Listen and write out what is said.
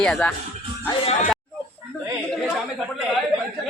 आता.